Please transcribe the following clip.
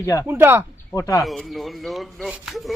কোনটা? ওটা।